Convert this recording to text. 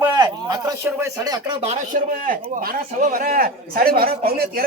1100 रुपये, 11.5, 1200 रुपये, 12, 12.25, 12.5, 12.75.